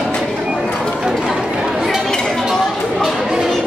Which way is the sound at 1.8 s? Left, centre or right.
Centre.